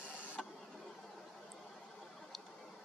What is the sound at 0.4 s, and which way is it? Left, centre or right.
Printer, centre.